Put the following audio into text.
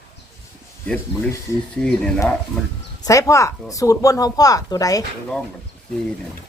7บริซีซีนี่นะมัน ใส่พ่อสูตรบนของพ่อตัวใด ตัวร่องกับซีเนี่ย